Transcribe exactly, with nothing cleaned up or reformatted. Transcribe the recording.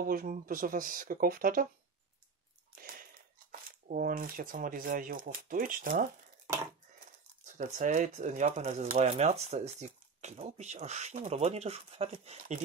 Wo ich ein bisschen was gekauft hatte. Und jetzt haben wir die Serie hier auch auf Deutsch da. Zu der Zeit in Japan, also es war ja März, da ist die, glaube ich, erschienen, oder war die da schon fertig? Nee, die